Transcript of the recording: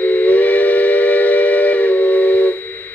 (no speech)